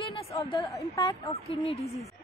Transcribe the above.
Awareness of the impact of kidney disease.